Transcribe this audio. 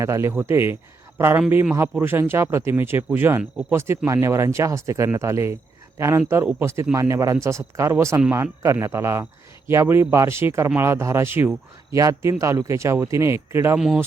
आले होते. प्रारंभी महापुरुषांच्या प्रतिमेचे पूजन उपस्थित मान्यवरांच्या हस्ते करण्यात आले. त्यानंतर उपस्थित मान्यवरांचा सत्कार व सन्मान करण्यात आला. यावेळी बार्शी, करमाळा, धाराशिव या तीन तालुक्याच्या वतीने क्रीडा महोत्सव.